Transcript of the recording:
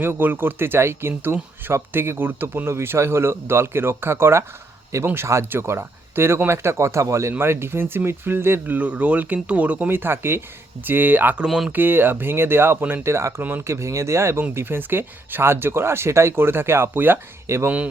আমিও গোল করতে চাই, কিন্তু সবথেকে গুরুত্বপূর্ণ বিষয় হলো দলকে রক্ষা করা এবং সাহায্য করা। তো এরকম একটা কথা বলেন। মানে ডিফেন্সিভ মিডফিল্ডের রোল কিন্তু ওরকমই থাকে যে আক্রমণকে ভেঙে দেওয়া, অপোনেন্টের আক্রমণকে ভেঙে দেওয়া এবং ডিফেন্সকে সাহায্য করা, সেটাই করে থাকে আপুইয়া। এবং।